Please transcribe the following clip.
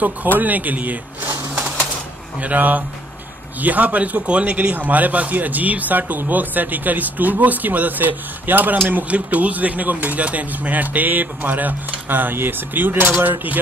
को खोलने के लिए मेरा यहाँ पर इसको खोलने के लिए हमारे पास ये अजीब सा टूल बॉक्स है, ठीक है। इस टूल बॉक्स की मदद से यहाँ पर हमें मुख्तलिफ टूल्स देखने को मिल जाते हैं, जिसमें है टेप, हमारा ये स्क्रू ड्राइवर, ठीक है।